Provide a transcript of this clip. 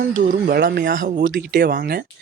தோறும் வளமையாக ஓதிக்கிட்டே வாங்க.